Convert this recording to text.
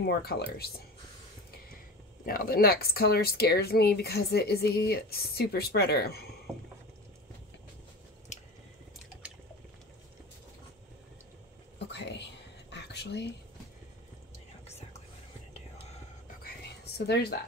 More colors. Now the next color scares me because it is a super spreader. Okay, actually, I know exactly what I'm gonna do. Okay, so there's that.